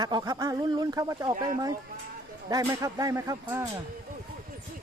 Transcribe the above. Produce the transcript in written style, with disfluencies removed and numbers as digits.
ออกครับลุ้นลุ้นครับว่าจะออกได้ไหม ได้ไหมครับได้ไหมครับ